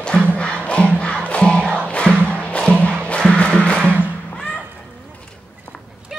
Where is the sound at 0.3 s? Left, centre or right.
Left.